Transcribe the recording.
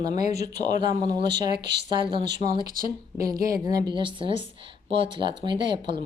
Mevcut. Oradan bana ulaşarak kişisel danışmanlık için bilgi edinebilirsiniz. Bu hatırlatmayı da yapalım.